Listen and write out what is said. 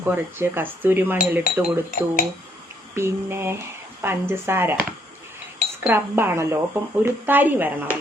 കുറച്ച് കസ്തൂരി മഞ്ഞളിട്ട് കൊടുത്തു. പിന്നെ പഞ്ചസാര സ്ക്രബാണല്ലോ, അപ്പം ഒരു തരി വരണമല്ലോ.